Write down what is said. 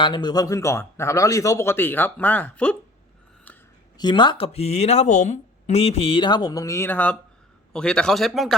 ในมือเพิ่มขึ้นก่อนนะครับ แล้วก็resolve ปกติครับมาฟึบ หิมะกับผีนะครับผมมีผีนะครับผมตรงนี้นะครับ โอเค แต่เขาใช้ป้องกัน